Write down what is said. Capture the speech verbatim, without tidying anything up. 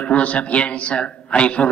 Tua sapienza hai formato.